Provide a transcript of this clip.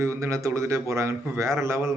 வந்து நிலத்தை உழுதுட்டே போகிறாங்கன்னு வேற லெவல்.